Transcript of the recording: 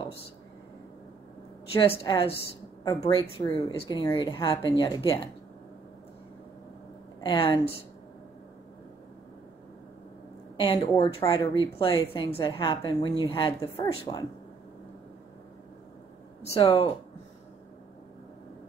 Just as a breakthrough is getting ready to happen yet again. And or try to replay things that happened when you had the first one. So